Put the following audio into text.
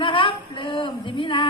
นะครับ เริ่มสิมีน้